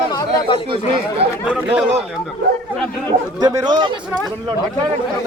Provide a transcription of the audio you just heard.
మీరు.